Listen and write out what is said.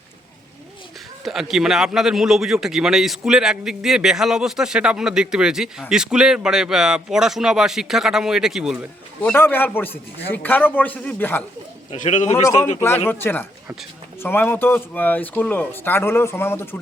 তা কি মানে আপনাদের মূল অভিযোগটা কি? মানে স্কুলের একদিক দিয়ে বেহাল অবস্থা, সেটা আমরা দেখতে পেরেছি। স্কুলের মানে পড়াশোনা বা শিক্ষা কাঠামো, এটা কি বলবেন? ওটাও বেহাল পরিস্থিতি, শিক্ষারও পরিস্থিতি বেহাল। সেটা যদি বিস্তারিত কোনো রকম ক্লাস একটু বলেন। হচ্ছে না। আচ্ছা। সময় মতো স্কুল স্টার্ট হলেও সময় মতো ছুটি।